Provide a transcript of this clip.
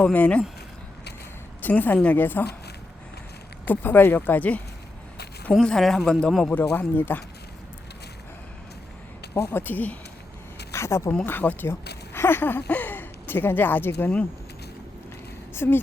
다음에는 증산역에서 구파발역까지 봉산을 한번 넘어보려고 합니다. 뭐 어떻게 가다 보면 가겠죠. 제가 이제 아직은 숨이